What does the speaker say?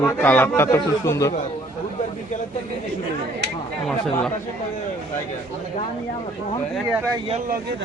কালারটা তো খুব সুন্দর মাশাআল্লাহ।